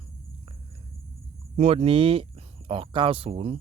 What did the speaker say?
งวดนี้ออก 90